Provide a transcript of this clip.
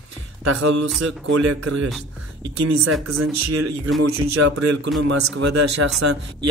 Taxallusi Kolya Kirg'iz. 2008-yil 23 aprel kuni Moskvada shaxsan.